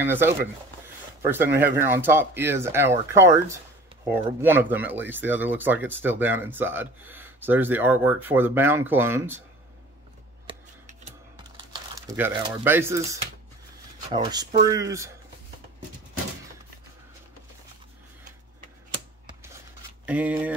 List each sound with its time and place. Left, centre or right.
0.0 s speech: centre
10.4 s typing: right
11.7 s speech: centre
20.1 s speech: centre